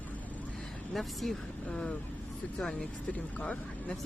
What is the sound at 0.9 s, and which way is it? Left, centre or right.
Speech, centre.